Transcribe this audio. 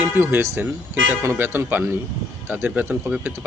MPO হয়েছেন কিন্তু এখনও বেতন পাননি, তাদের বেতন কবে পেতে?